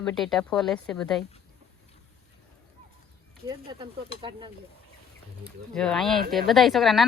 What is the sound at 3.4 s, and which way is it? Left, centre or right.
Speech, centre.